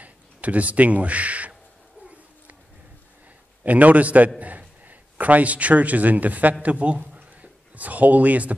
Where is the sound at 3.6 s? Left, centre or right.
Right.